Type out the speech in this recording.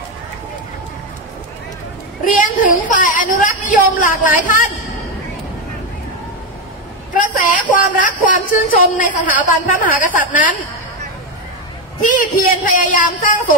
เรียนถึงฝ่ายอนุรักษ์นิยมหลากหลายท่าน กระแสความรักความชื่นชมในสถาบันพระมหากษัตริย์นั้น ที่เพียรพยายามสร้างสม